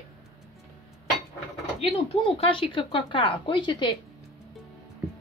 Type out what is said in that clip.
Jednu punu kašiku kakaa koju ćete